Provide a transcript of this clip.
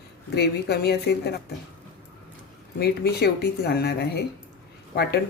Gravy कमी असेल तर आता मीठ मी शेवटीच घालणार आहे. वाटण.